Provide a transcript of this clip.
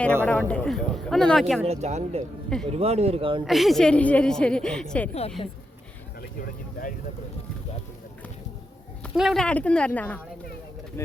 പടമുണ്ട്, ഒന്ന് നോക്കിയാൽ മതി. നിങ്ങളുടെ ചാനല് ഒരുപാട് പേര് കാണും. ശരി ശരി ശരി ശരി. നിങ്ങളിവിടെ അടുത്തുനിന്ന് വരുന്നതാണോ?